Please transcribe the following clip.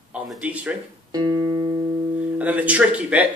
On the D string. And then the tricky bit.